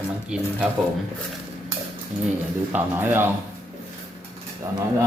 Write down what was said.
มากินครับผม นี่ดูเต่าน้อยเรา เต่าน้อยเรา